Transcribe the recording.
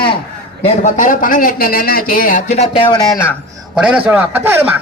நேற்று 10,000 பணம் கட்டினேன், என்னாச்சு அர்ஜென்டா தேவைன்னா உடனே சொல்லுவான், 10,000மா?